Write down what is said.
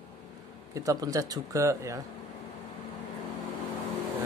Kita pencet juga ya.